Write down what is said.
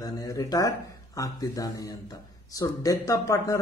Retire ಆಗ್ತಿದ್ದಾನೆ ಅಂತ. So death of partner.